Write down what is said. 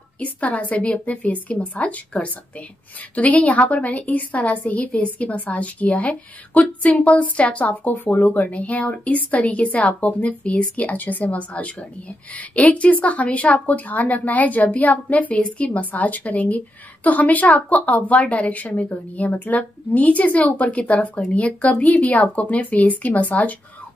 इस तरह से भी अपने फेस की मसाज कर सकते हैं। तो देखिए यहाँ पर मैंने इस तरह से ही फेस की मसाज किया है। कुछ सिंपल स्टेप्स आपको फॉलो करने हैं और इस तरीके से आपको अपने फेस की अच्छे से मसाज करनी है। एक चीज का हमेशा आपको ध्यान रखना है, जब भी आप अपने फेस की मसाज करेंगे तो हमेशा आपको अपवर्ड डायरेक्शन में करनी है, मतलब नीचे से ऊपर की तरफ करनी है। कभी भी आपको अपने फेस की मसाज